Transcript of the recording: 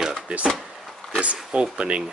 This opening.